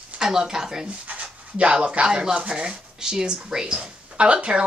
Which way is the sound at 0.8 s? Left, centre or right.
Right.